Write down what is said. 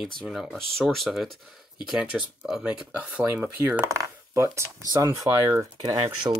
Needs, you know, a source of it. He can't just make a flame appear, but Sunfire can actually